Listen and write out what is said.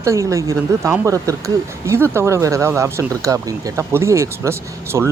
இருந்து தாம்பரத்திற்கு இது தவிர வேறு ஏதாவது ஆப்ஷன் இருக்கா அப்படின்னு கேட்டால் பொதிகை எக்ஸ்பிரஸ் சொல்ல.